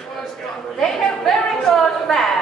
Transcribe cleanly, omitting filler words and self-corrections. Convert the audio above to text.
They have very good.